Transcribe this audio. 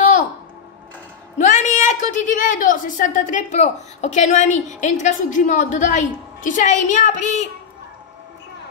Noemi, eccoti, ti vedo! 63 Pro. Ok, Noemi, entra su Gmod, dai. Ci sei? Mi apri?